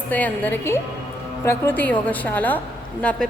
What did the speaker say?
నమస్తే అందరికీ. ప్రకృతి యోగశాల. నా పేరు.